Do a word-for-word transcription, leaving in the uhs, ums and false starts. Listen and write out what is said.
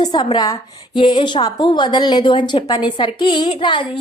చేసాంరా, ఏ shop వదలలేదు అని చెప్పనేసరికి రా.